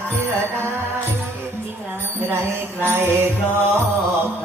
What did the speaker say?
เชื่อได้ จริงเหรอ ใครใครก็